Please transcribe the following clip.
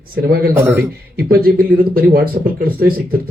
ಸಿನಿಮಾಗಳನ್ನ ನೋಡಿ. 20 GB ಇರೋದು ಬರೀ ವಾಟ್ಸಪ್ಪಲ್ಲಿ ಕಳಿಸ್ತೇ ಸಿಗ್ತಿರ್ತದೆ.